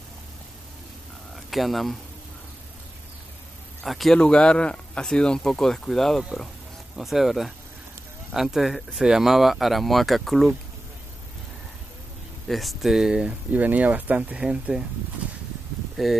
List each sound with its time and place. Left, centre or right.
1.3 s speech: centre
3.8 s speech: centre
4.2 s speech: centre
12.4 s speech: centre
15.2 s a sound: right
16.0 s speech: centre